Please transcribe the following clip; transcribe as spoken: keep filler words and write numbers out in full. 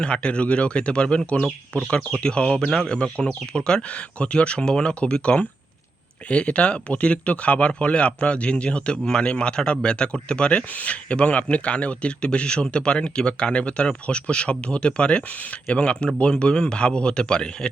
হার্টের রোগীরাও খেতে পারবেন, কোনো প্রকার ক্ষতি হওয়া হবে না এবং কোনো প্রকার ক্ষতি হওয়ার সম্ভাবনা খুবই কম। এটা অতিরিক্ত খাবার ফলে আপনার ঝিনঝিন হতে মানে মাথাটা ব্যথা করতে পারে এবং আপনি কানে অতিরিক্ত বেশি শুনতে পারেন কিংবা কানে ব্যথার ফোঁস শব্দ হতে পারে এবং আপনার বমি বমি ভাবও হতে পারে।